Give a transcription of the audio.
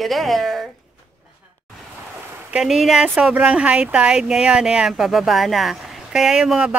You there. Kanina sobrang high tide, ngayon ayan, pababa na. Kaya yung mga